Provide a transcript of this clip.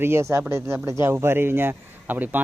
રહીએ છે. આપણે જ્યાં ઊભા રહી ત્યાં આપણી.